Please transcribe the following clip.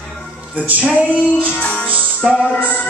The change starts.